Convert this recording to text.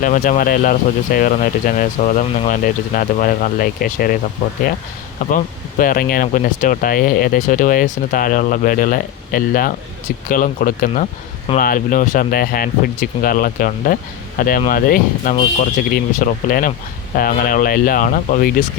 മച്ചന്മാരെ, എല്ലാവർക്കും സോജു സേവ്യർ എന്ന യൂട്യൂബ് ചാനലിൽ സ്വാഗതം. നിങ്ങൾ എന്റെ യൂട്യൂബ് ചാനൽ ആദ്യമായി കാണാൻ ലൈക്ക് ചെയ്യുക, ഷെയർ ചെയ്യുക, സപ്പോർട്ട് ചെയ്യുക. അപ്പം ഇപ്പോൾ ഇറങ്ങിയാൽ നമുക്ക് നെക്സ്റ്റ് ഔട്ടായി ഏകദേശം ഒരു വയസ്സിന് താഴെയുള്ള ബേഡുകളെ എല്ലാ ചിക്കുകളും കൊടുക്കുന്ന നമ്മൾ ആൽബിനോ ഫിഷറിന്റെ hand feed chicken കാര്യങ്ങളൊക്കെ ഉണ്ട്. അതേമാതിരി നമുക്ക് കുറച്ച് ഗ്രീൻ ഫിഷർ ഒപ്പലേനും അങ്ങനെയുള്ള എല്ലാമാണ്. അപ്പോൾ വീഡിയോ.